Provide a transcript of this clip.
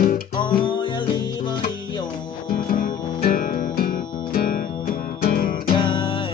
Og jeg lever i år. Jeg